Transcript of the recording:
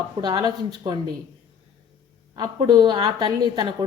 అప్పుడు ఆలోచించుకోండి. అప్పుడు ఆ తల్లి తన